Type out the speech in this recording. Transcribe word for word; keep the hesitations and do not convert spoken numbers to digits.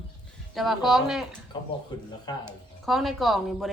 แต่ว่าของใน เขาบอกขึ้นราคาอีก ของในกล่องนี่บ่